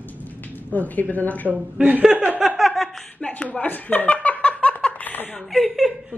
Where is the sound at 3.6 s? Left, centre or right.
Left.